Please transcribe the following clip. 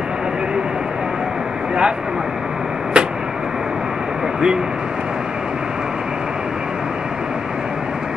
Det er her.